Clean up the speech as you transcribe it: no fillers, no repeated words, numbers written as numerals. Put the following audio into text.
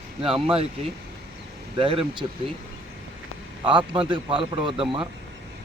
నేను అమ్మాయికి ధైర్యం చెప్పి ఆత్మహత్యకు పాల్పడవద్దమ్మా.